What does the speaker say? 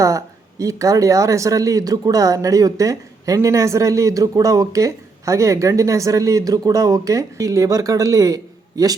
ಈ ಕಾರ್ಡ್ ಯಾರ ಹೆಸರಲ್ಲಿ ಇದ್ದರೂ ಕೂಡ ನಡೆಯುತ್ತೆ. ಹೆಣ್ಣಿನ ಹೆಸರಲ್ಲಿ ಇದ್ದರೂ ಕೂಡ ಓಕೆ, ಹಾಗೆ ಗಂಡಿನ ಹೆಸರಲ್ಲಿ ಇದ್ದರೂ ಕೂಡ ಓಕೆ. ಈ ಲೇಬರ್ ಕಾರ್ಡಲ್ಲಿ ಎಷ್ಟು.